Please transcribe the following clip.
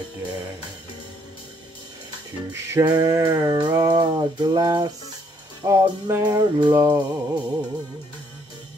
Dare to share a glass of Merlot.